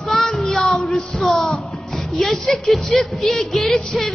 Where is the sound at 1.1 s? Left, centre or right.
Centre.